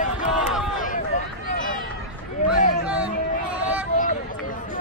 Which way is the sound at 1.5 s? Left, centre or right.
Left.